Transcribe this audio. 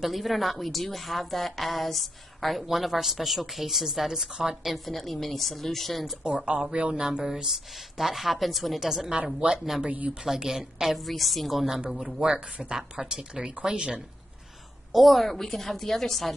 Believe it or not, we do have that as one of our special cases that is called infinitely many solutions or all real numbers. That happens when it doesn't matter what number you plug in, every single number would work for that particular equation. Or we can have the other side.